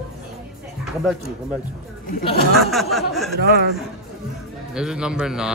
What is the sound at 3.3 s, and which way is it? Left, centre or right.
Speech, right.